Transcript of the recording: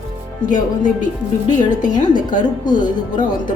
இங்கே வந்து இப்படி இப்படி இப்படி எடுத்தீங்கன்னா இந்த கருப்பு இது பூரா வந்துடும்.